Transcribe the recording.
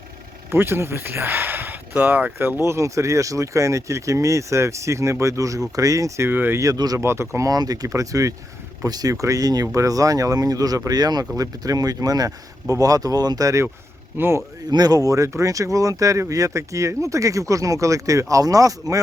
Путіну петля. Так, лозунг Сергія Шелудька і не тільки мій, це всіх небайдужих українців. Є дуже багато команд, які працюють по всій Україні в Березані, але мені дуже приємно, коли підтримують мене, бо багато волонтерів, ну, не говорять про інших волонтерів, є такі, ну так як і в кожному колективі. А в нас ми.